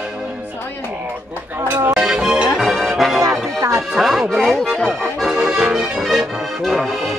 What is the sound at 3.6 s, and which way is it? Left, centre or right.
Music, right.